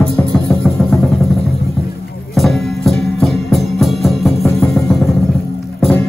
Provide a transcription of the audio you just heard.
(no speech)